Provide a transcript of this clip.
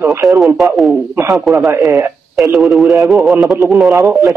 Reer walba uu, maxaan ku rahdaa, la wada wadaago oo nabad lagu noolaado.